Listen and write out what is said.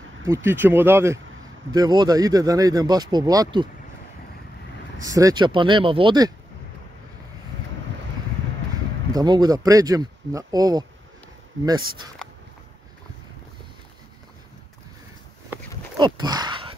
Putićemo odavde gde voda ide, da ne idem baš po blatu. Sreća pa nema vode. Da mogu da pređem na ovo mesto. Opa!